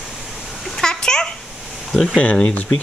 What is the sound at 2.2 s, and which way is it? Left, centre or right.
Speech, left.